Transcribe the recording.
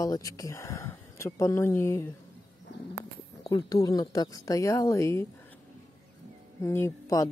Палочки, чтобы оно не культурно так стояло и не падало.